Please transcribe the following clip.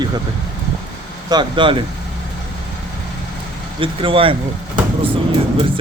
Їхати. Так, далі. Відкриваємо розсувні дверця.